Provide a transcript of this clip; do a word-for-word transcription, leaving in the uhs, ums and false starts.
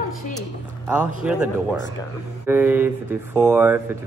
I'll hear the door. Three, fifty-four, fifty.